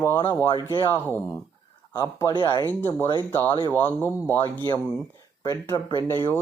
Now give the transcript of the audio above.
வாழ்க்கையாகும். அப்படி 5 முறை தாலி வாங்கும் பாக்கியம் பெற்ற பெண்ணையோ